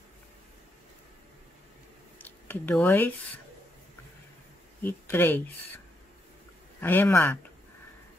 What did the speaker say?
Aqui 2 e 3. Arremato.